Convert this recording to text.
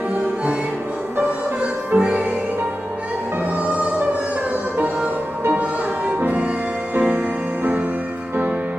The lame will hobble free, and all will know my name.